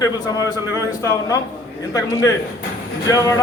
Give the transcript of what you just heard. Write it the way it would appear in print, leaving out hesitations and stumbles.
Table సమావేశాలు నిర్వహిస్తూ ఉన్నాం. ఇంతకుముందే విజయవాడ.